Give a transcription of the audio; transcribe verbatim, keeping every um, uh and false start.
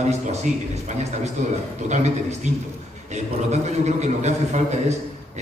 Visto así, en España está visto totalmente distinto. Eh, por lo tanto, yo creo que lo que hace falta es